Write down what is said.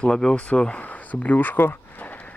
Labiau subliūško.